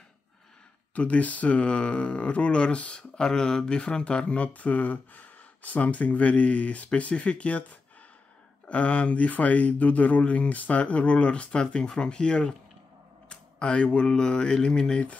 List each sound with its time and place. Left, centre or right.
0.9 s speech: left
8.6 s speech: left